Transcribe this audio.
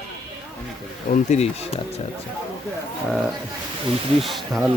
29। আচ্ছা আচ্ছা, 29 ধান।